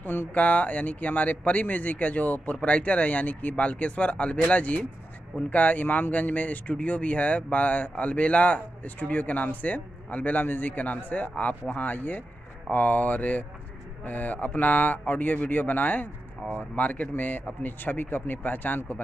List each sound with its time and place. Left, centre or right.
0.0 s speech: left